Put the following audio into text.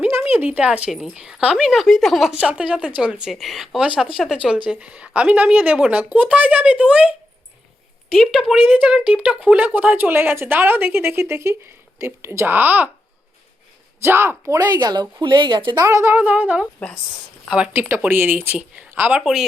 আমি নামিয়ে দিতে আসেনি, আমি নামিয়ে আমার সাথে সাথে চলছে, আমার সাথে সাথে চলছে। আমি নামিয়ে দেবো না। কোথায় যাবি তুই? টিপটা পরিয়ে দিয়েছিলাম, টিপটা খুলে কোথায় চলে গেছে। দাঁড়াও দেখি দেখি দেখি, টিপ যা যা পড়েই গেল, খুলেই গেছে। দাঁড়াও দাঁড়াও দাঁড়াও দাঁড়াও, ব্যাস আবার টিপটা পরিয়ে দিয়েছি, আবার পরিয়ে।